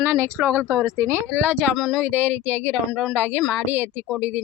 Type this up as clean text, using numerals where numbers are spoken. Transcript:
Next ವ್ಲಾಗಲ್ಲಿ ತೋರಿಸ್ತೀನಿ. ಎಲ್ಲ ಜಾಮೂನು ಇದೇ ರೀತಿಯಾಗಿ ರೌಂಡ್ ರೌಂಡ್ ಆಗಿ ಮಾಡಿ ಎತ್ತಿಕೊಂಡಿದ್ದೀನಿ.